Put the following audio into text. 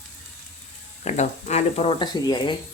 കണ്ടോ, ആലു പൊറോട്ട ശരിയായേ.